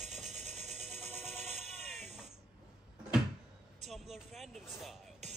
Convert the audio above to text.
Tumblr fandom style.